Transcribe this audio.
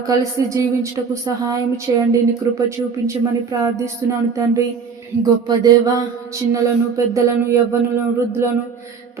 కలిసి జీవించుటకు సహాయం చేయండి. నీ కృప చూపించమని ప్రార్థిస్తున్నాను తండ్రి. గొప్ప దేవ, చిన్నలను, పెద్దలను, యవ్వనులను, వృద్ధులను.